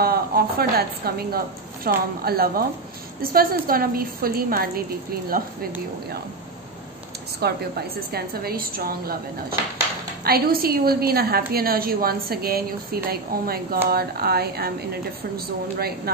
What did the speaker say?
Offer that's coming up from a lover. This person is gonna be fully, madly, deeply in love with you. Yeah. Scorpio, Pisces, Cancer, very strong love energy. I do see you will be in a happy energy once again. You feel like, oh my God, I am in a different zone right now.